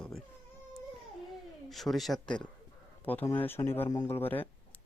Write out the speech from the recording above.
হবে। সরিষার তেল প্রথমে শনিবার মঙ্গলবারে।